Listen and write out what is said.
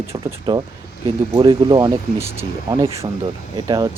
ছোট ছোট, কিন্তু বড়িগুলো অনেক মিষ্টি, অনেক সুন্দর। এটা হচ্ছে।